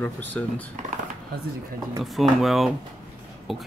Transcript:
100%. 他自己开机。 The phone will.